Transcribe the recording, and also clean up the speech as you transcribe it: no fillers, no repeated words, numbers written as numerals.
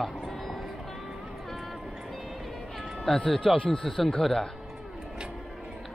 但是教训是深刻的。